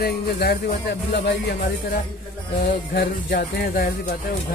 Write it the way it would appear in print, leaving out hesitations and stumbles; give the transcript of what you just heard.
क्योंकि जाहिर सी बात है अब्दुल्ला भाई भी हमारी तरह घर जाते हैं, जाहिर सी बात है वो।